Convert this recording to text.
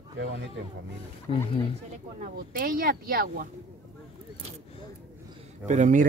Qué bonito en familia. Chele con la botella de agua. Pero mire.